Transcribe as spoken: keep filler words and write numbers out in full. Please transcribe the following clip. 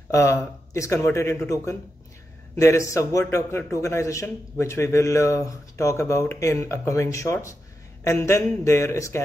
uh, is converted into token. There is subword tokenization, which we will uh, talk about in upcoming shorts. And then there is